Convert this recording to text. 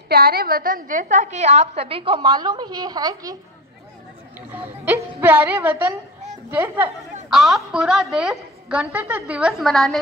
प्यारे वतन, जैसा कि आप सभी को मालूम ही है कि इस प्यारे वतन जैसा आप पूरा देश गणतंत्र दिवस मनाने।